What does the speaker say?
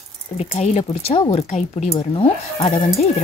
இப்படி கையில் பிடிச்சா ஒரு கைப்பிடி வரணும். அதை வந்து இதில்.